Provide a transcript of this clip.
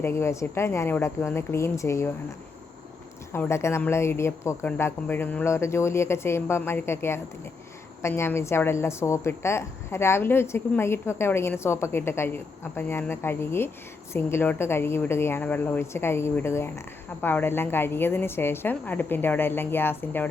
വെച്ചിട്ട് ഞാനിവിടെയൊക്കെ ഒന്ന് ക്ലീൻ ചെയ്യുവാണ്. അവിടെയൊക്കെ നമ്മൾ ഇടിയപ്പമൊക്കെ ഉണ്ടാക്കുമ്പോഴും നമ്മൾ ഓരോ ജോലിയൊക്കെ ചെയ്യുമ്പം അഴുക്കൊക്കെ ആകത്തില്ലേ. അപ്പം ഞാൻ വിചാരിച്ചു അവിടെ എല്ലാം സോപ്പിട്ട് രാവിലെ ഉച്ചയ്ക്കും വൈകിട്ടുമൊക്കെ അവിടെ ഇങ്ങനെ സോപ്പൊക്കെ ഇട്ട് കഴുകും. അപ്പം ഞാൻ കഴുകി സിങ്കിലോട്ട് കഴുകി വിടുകയാണ്, വെള്ളമൊഴിച്ച് കഴുകി വിടുകയാണ്. അപ്പോൾ അവിടെ എല്ലാം കഴുകിയതിന് ശേഷം അടുപ്പിന്റെ അവിടെ എല്ലാം ഗ്യാസിന്റെ അവിടെ.